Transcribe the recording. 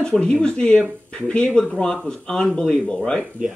When he was there, paired with Gronk was unbelievable, right? Yeah.